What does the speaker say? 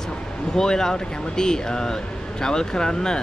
බොහෝ වෙලාවට කැමති ට්‍රැවල් කරන්න.